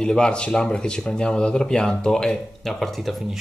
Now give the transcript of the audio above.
Di levarci l'ambra che ci prendiamo da trapianto e la partita finisce.